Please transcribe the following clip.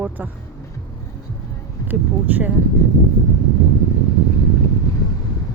Кипучая.